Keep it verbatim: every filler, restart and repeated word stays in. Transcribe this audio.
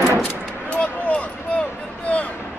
One more. Come on, get it down.